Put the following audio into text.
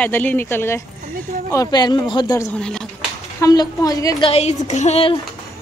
पैदल ही निकल गए और पैर में बहुत दर्द होने लगा। हम लोग पहुंच गए गाइस घर।